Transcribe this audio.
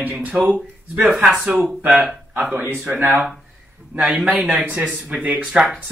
Tool. It's a bit of hassle, but I've got used to it now. Now you may notice with the Xtracta